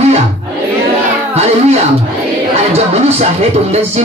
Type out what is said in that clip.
Hallelujah. आणि जो मनुष्य आहे तो.